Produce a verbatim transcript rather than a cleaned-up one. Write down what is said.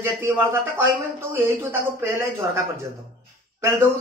ଯେତିକି ବଳ ତତେ କହିବି, ତୁ ଏଇଠୁ ତାକୁ ପେଲେ ଝରକା ପର୍ଯ୍ୟନ୍ତ ପେଲି ଦବୁ।